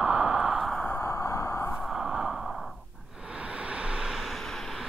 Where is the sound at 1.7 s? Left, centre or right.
Centre.